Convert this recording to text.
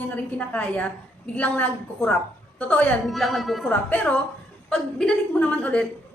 Na rin kinakaya, biglang nagkukurap. Totoo yan, biglang nagkukurap. Pero, pag binalik mo naman ulit,